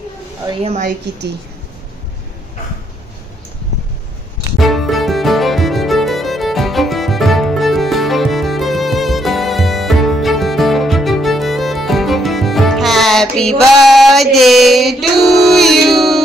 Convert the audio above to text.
और ये हमारी kitty. Happy birthday to you.